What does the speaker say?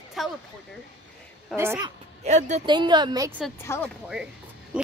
Teleporter. This the thing that makes a teleport.